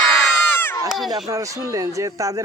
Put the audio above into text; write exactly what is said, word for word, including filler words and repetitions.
আসলে আপনারা শুনলেন যে তাদের।